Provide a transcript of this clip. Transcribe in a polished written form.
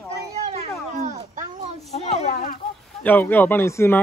又来了，帮我吃。要我帮你试吗？